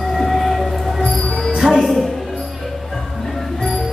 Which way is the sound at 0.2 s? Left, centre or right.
Centre.